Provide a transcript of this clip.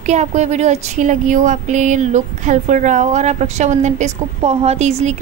कि आपको ये वीडियो अच्छी लगी हो, आपके लिए ये लुक हेल्पफुल रहा हो और आप रक्षाबंधन पे इसको बहुत ईजिली।